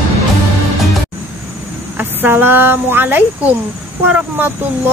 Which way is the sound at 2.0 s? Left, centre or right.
Right.